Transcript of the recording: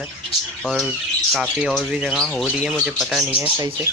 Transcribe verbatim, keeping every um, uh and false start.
और काफ़ी और भी जगह हो रही है, मुझे पता नहीं है सही से।